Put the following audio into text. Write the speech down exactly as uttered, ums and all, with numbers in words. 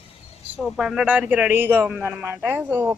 So పండడానికి రెడీగా ఉందన్నమాట. సో.